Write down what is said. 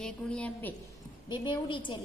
2 ગુણ્યા 2, બે બે ઉડી છે.